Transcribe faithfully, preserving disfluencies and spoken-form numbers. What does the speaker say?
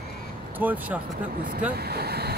Toif shahrida o'sgan.